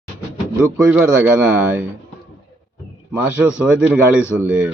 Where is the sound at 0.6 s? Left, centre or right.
Centre.